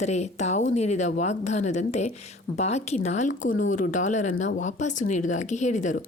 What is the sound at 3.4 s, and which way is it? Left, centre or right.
Speech, left.